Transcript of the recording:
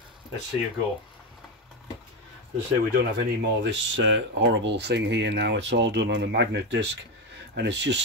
Let's see it go. As I say, we don't have any more of this horrible thing here now. It's all done on a magnet disc, and it's just